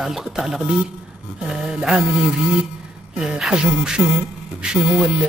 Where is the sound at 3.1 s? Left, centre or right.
Right.